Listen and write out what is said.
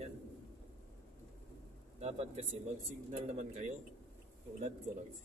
Yan. Dapat kasi mag-signal naman kayo. Tulad ko,